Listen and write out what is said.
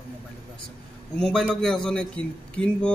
Mobile আছে। ও mobile একজনে কিনবো।